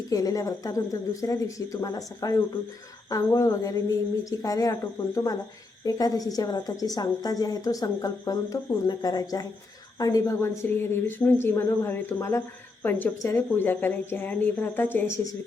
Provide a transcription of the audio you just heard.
केलेल्या व्रतानंतर दुसऱ्या दिवशी तुम्हाला सकाळी उठून आंघोळ वगैरे नेहमीची कार्य आटोपून तुम्हाला एकादशीच्या व्रताची सांगता जी आहे तो संकल्प करून तो पूर्ण करायचा आहे आणि भगवान श्रीहरी विष्णूंची मनोभावे तुम्हाला पंचोपचारे पूजा करायची आहे आणि व्रताच्या यशस्वी.